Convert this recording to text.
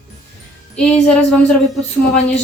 I zaraz Wam zrobię podsumowanie.